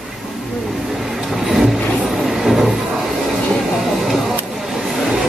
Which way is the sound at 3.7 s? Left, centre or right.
Centre.